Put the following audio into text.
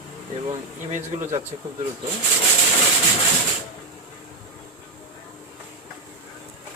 এবং ইমেজগুলো যাচ্ছে খুব দ্রুত।